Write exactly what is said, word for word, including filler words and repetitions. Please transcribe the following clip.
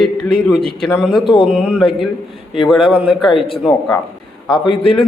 ഇഡ്ഡലി രുചിക്കണമെന്ന് തോന്നുന്നുണ്ടെങ്കിൽ ഇവിടെ വന്ന് കഴിച്ചു നോക്കാം. അപ്പോൾ ഇതിൽ.